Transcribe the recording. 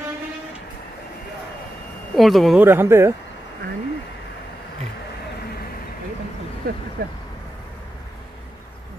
오늘도 뭐 노래 한대? 아니.